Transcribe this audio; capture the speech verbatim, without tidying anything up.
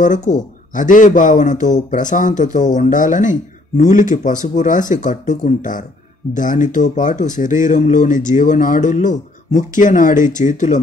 వరకు అదే భావనతో ప్రశాంతతో ఉండాలని నూలికి పసుపు రాసి కట్టుకుంటారు. దానితో పాటు శరీరంలోని జీవనాడుల్లో ముఖ్య నాడి చేతుల.